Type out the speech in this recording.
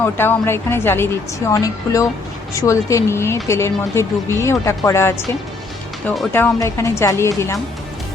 ওটাও আমরা এখানে জ্বালিয়ে দিচ্ছি। অনেকগুলো সলতে নিয়ে তেলের মধ্যে ডুবিয়ে ওটা করা আছে, তো ওটাও আমরা এখানে জ্বালিয়ে দিলাম।